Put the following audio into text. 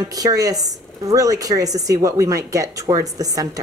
I'm curious, really curious to see what we might get towards the center.